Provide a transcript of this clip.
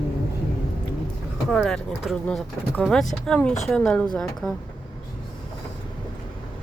Cholernie trudno zaparkować, a misio na luzaka.